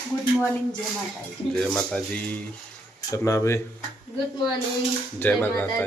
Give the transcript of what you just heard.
Good morning, જય માતાજી. જય માતાજી. સપના ભાઈ. Good morning. જય માતાજી.